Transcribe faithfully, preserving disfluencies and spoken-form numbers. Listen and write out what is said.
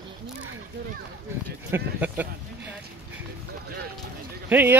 Hey.